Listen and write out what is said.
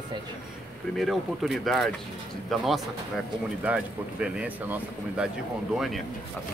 Primeiro é a oportunidade da nossa comunidade porto-velhense, a nossa comunidade de Rondônia,